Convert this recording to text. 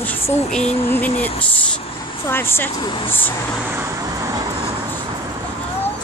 14 minutes 5 seconds.